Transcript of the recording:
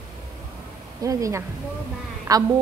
Nghĩa là gì nhỉ? Mua bài. À, mua.